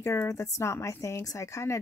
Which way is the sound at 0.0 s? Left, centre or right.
Left.